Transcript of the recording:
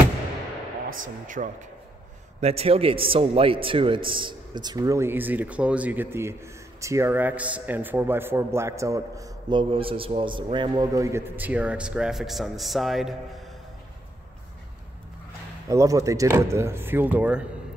Awesome truck. That tailgate's so light too. It's really easy to close. You get the TRX and 4x4 blacked out logos as well as the Ram logo. You get the TRX graphics on the side. I love what they did with the fuel door.